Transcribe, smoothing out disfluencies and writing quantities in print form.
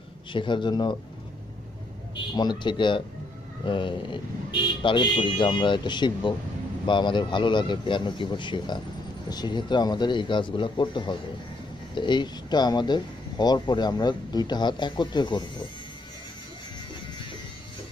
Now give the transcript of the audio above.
শেখার জন্য মনের থেকে টার্গেট করি যে আমরা এটা শিখব বা আমাদের ভালো লাগে পিয়ানো কিবোর্ড শেখা, তো সেক্ষেত্রে আমাদের এই কাজগুলো করতে হবে। তো এইটা আমাদের হওয়ার পরে আমরা দুইটা হাত একত্রে করব।